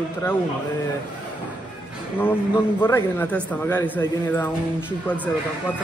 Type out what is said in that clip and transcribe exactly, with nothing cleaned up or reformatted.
Sul tre a uno e non, non vorrei che nella testa magari, sai, viene da un cinque a zero, da un quattro.